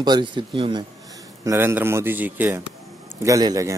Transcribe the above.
परिस्थितियों में नरेंद्र मोदी जी के गले लगे।